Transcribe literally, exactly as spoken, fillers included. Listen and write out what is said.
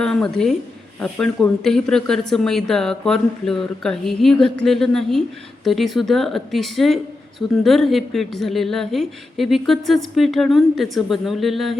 यामध्ये आपण कोणत्याही प्रकारचं मैदा, कॉर्नफ्लोअर काहीही घातलेलं नाही, तरीसुद्धा अतिशय सुंदर हे पीठ झालेलं आहे. हे विकतचंच पीठ आणून त्याचं बनवलेलं आहे.